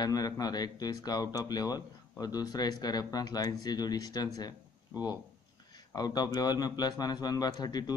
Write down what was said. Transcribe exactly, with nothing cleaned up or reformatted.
ध्यान में रखना होता है। एक तो इसका out of level और दूसरा इसका रेफरेंस लाइन से जो डिस्टेंस है वो। Out of level में plus minus one by thirty two.